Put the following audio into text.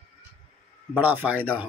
बड़ा फ़ायदा हो।